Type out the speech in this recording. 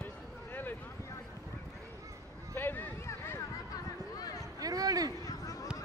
პირველი.